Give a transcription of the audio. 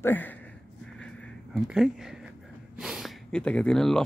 Ok. Viste que tienen los